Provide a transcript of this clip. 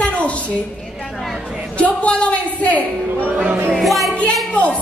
Noche yo puedo vencer cualquier cosa.